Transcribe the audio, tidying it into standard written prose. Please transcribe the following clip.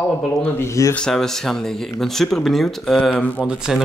Alle ballonnen die hier zelfs gaan liggen. Ik ben super benieuwd, want het zijn